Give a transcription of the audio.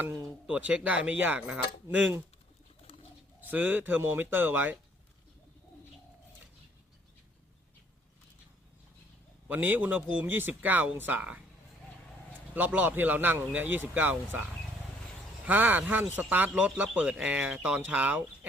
ตรวจเช็คได้ไม่ยากนะครับ 1. ซื้อเทอร์โมมิเตอร์ไว้ วันนี้อุณหภูมิ 29 องศา รอบๆที่เรานั่งตรงนี้ 29 องศา ถ้าท่านสตาร์ทรถแล้วเปิดแอร์ตอนเช้า